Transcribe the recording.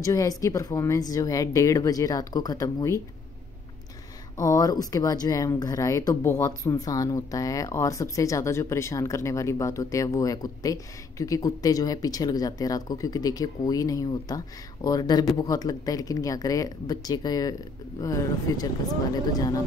जो है इसकी परफॉर्मेंस जो है 1:30 बजे रात को ख़त्म हुई और उसके बाद जो है हम घर आए तो बहुत सुनसान होता है। और सबसे ज़्यादा जो परेशान करने वाली बात होती है वो है कुत्ते, क्योंकि कुत्ते जो है पीछे लग जाते हैं रात को, क्योंकि देखिए कोई नहीं होता और डर भी बहुत लगता है, लेकिन क्या करें, बच्चे का फ्यूचर का सवाल है तो जाना।